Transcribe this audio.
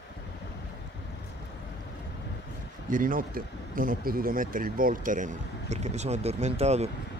Ieri notte non ho potuto mettere il Voltaren perché mi sono addormentato.